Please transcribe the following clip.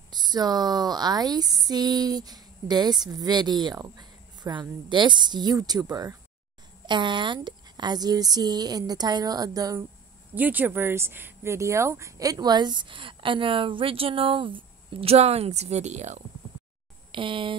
So I see this video from this YouTuber, and as you see in the title of the YouTuber's video, it was an original drawings video. And